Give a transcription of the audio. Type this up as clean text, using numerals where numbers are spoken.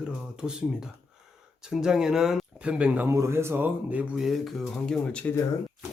뒀습니다. 천장에는 편백나무로 해서 내부의 그 환경을 최대한